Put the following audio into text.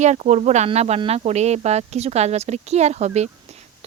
আর করবো, রান্না বান্না করে বা কিছু কাজ বাজ করে কী আর হবে।